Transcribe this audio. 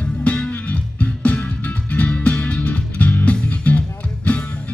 (no speech)